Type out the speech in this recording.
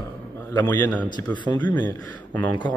La moyenne a un petit peu fondu, mais on a encore